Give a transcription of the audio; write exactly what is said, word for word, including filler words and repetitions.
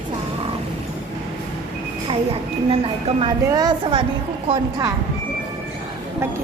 จ้า ใครอยากกินอันไหนก็มาเด้อสวัสดีทุกคนค่ะ มากิน